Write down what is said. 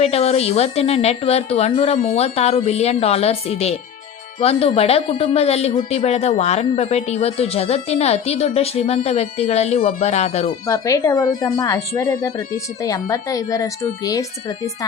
Buffett ಅವರು ಇವತ್ತಿನ net worth $136 billion ಇದೆ. ಒಂದು ಬಡ ಕುಟುಂಬದಲ್ಲಿ ಹುಟ್ಟಿ ಬೆಳೆದ ವಾರನ್ ಬಫೆಟ್ ಇವತ್ತು ಜಗತ್ತಿನ ಅತಿ ದೊಡ್ಡ ಶ್ರೀಮಂತ ವ್ಯಕ್ತಿಗಳಲ್ಲಿ ಒಬ್ಬರಾದರು. ಬಫೆಟ್ ಅವರು ತಮ್ಮ ಐಶ್ವರ್ಯದ 85%ರಷ್ಟು ಗೇಟ್ಸ್ ಪ್ರತಿಷ್ಠಾನ.